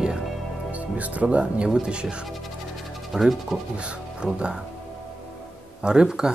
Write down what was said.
Без труда не вытащишь рыбку из пруда. А рыбка